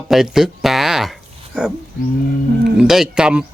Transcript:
ไปตึกปลา ครับ ได้กำ